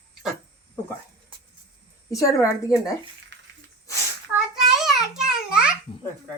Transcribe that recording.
ആ, പൊക്കോളെ. ഈശോയോട് പ്രാർത്ഥിക്കണ്ടേ?